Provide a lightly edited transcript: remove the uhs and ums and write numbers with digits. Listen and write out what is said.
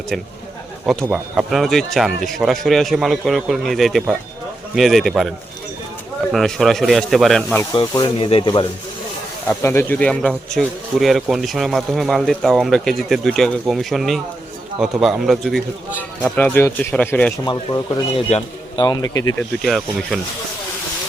আছেন, অথবা আপনারা যদি চান যে সরাসরি এসে মাল ক্রয় করে নিয়ে যাইতে পারেন, আপনারা সরাসরি আসতে পারেন, মাল ক্রয় করে নিয়ে যাইতে পারেন। আপনাদের যদি আমরা হচ্ছে কুরিয়ার কন্ডিশনের মাধ্যমে মাল দিই, তাও আমরা কেজিতে 2 টাকা কমিশন নিই। অথবা আমরা যদি হচ্ছে আপনারা যদি হচ্ছে সরাসরি এসে মাল ক্রয় করে নিয়ে যান, তাও আমরা কেজিতে 2 টাকা কমিশন নিই।